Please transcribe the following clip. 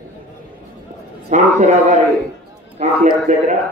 సాంబశివరావు గారి కాంప్లెక్స్ దగ్గర.